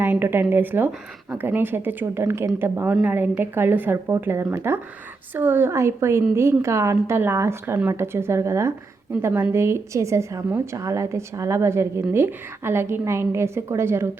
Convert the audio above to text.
9 to 10 డేస్లో. మా గణేష్ అయితే చూడడానికి ఎంత బాగున్నాడంటే కళ్ళు సరిపోవట్లేదు అనమాట. సో అయిపోయింది ఇంకా అంతా లాస్ట్ అనమాట. చూసారు కదా, ఇంతమంది చేసేసాము. చాలా అయితే చాలా బాగా జరిగింది. అలాగే 9 డేస్ కూడా జరుగుతుంది.